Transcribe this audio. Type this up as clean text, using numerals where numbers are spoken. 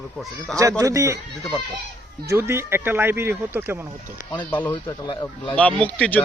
করছে, কিন্তু আচ্ছা, দিতে পারতো। যদি একটা লাইব্রেরি হতো কেমন হতো? অনেক ভালো হইতো একটা বা মুক্তিযুদ্ধ।